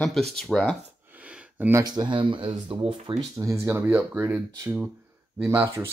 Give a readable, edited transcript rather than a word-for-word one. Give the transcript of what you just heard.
Tempest's Wrath. And next to him is the Wolf Priest, and he's going to be upgraded to the Master of